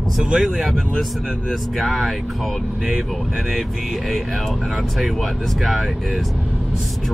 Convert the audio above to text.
So lately I've been listening to this guy called Naval, Naval, and I'll tell you what, this guy is